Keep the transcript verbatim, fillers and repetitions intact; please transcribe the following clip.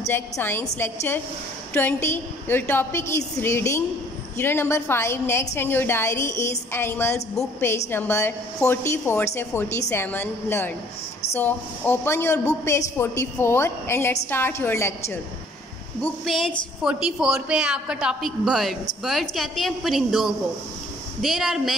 Subject Science lecture twenty. Your topic is reading. Unit number five next, and your diary is animals, book page number forty-four से forty-seven learn. So open your book page forty-four and let's start your lecture. Book page forty-four पे है आपका topic birds. Birds कहते हैं परिंदों को। There are